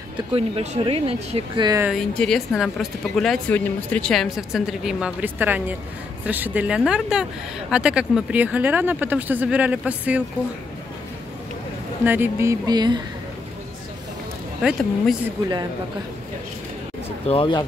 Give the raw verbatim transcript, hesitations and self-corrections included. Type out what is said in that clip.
Такой небольшой рыночек. Интересно нам просто погулять. Сегодня мы встречаемся в центре Рима в ресторане с Рашидой Леонардо. А так как мы приехали рано, потому что забирали посылку на Ребиби, поэтому мы здесь гуляем пока.